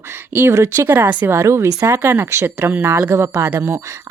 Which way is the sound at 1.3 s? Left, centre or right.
Right.